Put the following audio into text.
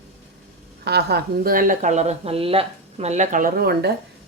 ആഹാ, എന്ത് നല്ല കളറ്, നല്ല നല്ല കളറുമുണ്ട്.